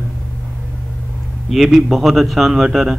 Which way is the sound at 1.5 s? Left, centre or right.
Centre.